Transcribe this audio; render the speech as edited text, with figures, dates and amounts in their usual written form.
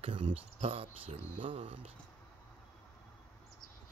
Comes the pops or moms.